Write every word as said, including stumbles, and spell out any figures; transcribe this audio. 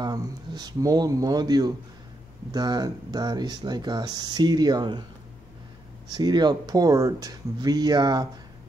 Um, small module that that is like a serial serial port via.